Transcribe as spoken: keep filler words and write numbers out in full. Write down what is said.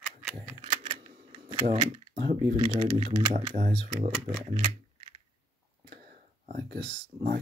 Okay, so I hope you've enjoyed me coming back, guys, for a little bit, and I guess, like.